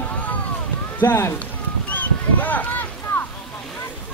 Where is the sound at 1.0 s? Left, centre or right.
Left.